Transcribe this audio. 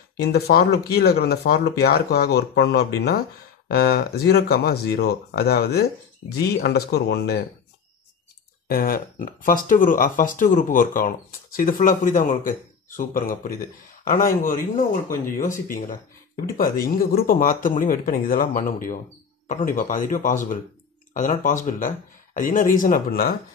இந்த for loop கீழே இருக்கிற அந்த ஃபார் லூப் யாருக்காக ஒர்க் பண்ணணும் அப்படின்னா 0, 0, அதாவது G_1 first குரூப்புக்கு ஒர்க் ஆகணும். ஸோ இது ஃபுல்லாக புரியுதா உங்களுக்கு? சூப்பருங்க, புரியுது. ஆனால் இங்கே ஒரு இன்னும் உங்களுக்கு கொஞ்சம் யோசிப்பீங்களா, எப்படிப்பா அது இங்கே குரூப்பை மாற்ற முடியும், எப்படி நீங்கள் இதெல்லாம் பண்ண முடியும்? பண்ண முடியுமாப்பா? அது எப்படி பாசிபிள்? அதனால் பாசிபிள் இல்லை. அது என்ன ரீசன் அப்படின்னா,